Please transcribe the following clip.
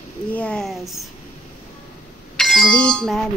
Yes. Greet Mary.